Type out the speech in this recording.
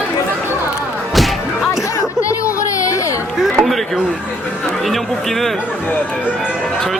아, 얘를 왜 때리고 그래? 오늘의 교훈. 인형 뽑기는.